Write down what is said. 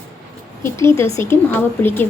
இட்லி தோசைக்கு மாவை புளிக்க.